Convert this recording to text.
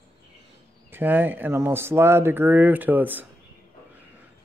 Okay, and I'm going to slide the groove till it's